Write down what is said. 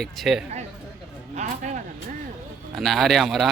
એક છે. અને આ રહ્યા અમારા.